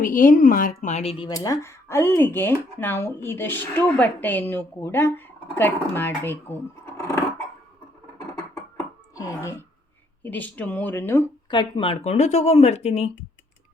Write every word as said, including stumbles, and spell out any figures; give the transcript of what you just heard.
ಏನು ಮಾರ್ಕ್ ಮಾಡಿದ್ದೀವಲ್ಲ, ಅಲ್ಲಿಗೆ ನಾವು ಇದಷ್ಟು ಬಟ್ಟೆಯನ್ನು ಕೂಡ ಕಟ್ ಮಾಡಬೇಕು. ಹೀಗೆ ಇದಿಷ್ಟು ಮೂರನ್ನು ಕಟ್ ಮಾಡಿಕೊಂಡು ತೊಗೊಂಬರ್ತೀನಿ.